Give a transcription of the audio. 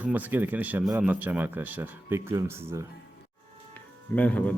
Yapılması gereken işlemleri anlatacağım arkadaşlar. Bekliyorum sizleri. Merhaba.